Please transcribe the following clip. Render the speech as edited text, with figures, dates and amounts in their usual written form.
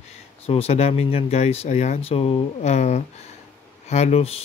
So sa dami niyan guys, ayan. So halos